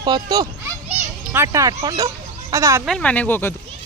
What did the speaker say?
ಹೊತ್ತು ಆಟ ಆಡಿಕೊಂಡು ಅದಾದಮೇಲೆ ಮನೆಗೆ ಹೋಗೋದು.